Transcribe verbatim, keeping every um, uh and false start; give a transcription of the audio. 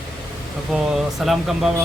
അപ്പോൾ സലാം കമ്പ.